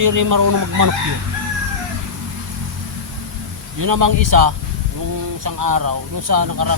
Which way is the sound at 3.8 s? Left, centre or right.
Right.